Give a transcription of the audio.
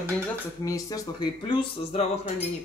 Организациях, министерствах и плюс здравоохранение.